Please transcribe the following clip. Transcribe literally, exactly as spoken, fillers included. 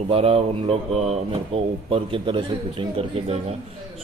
दोबारा उन लोग मेरे को ऊपर की तरह से फिटिंग करके देगा।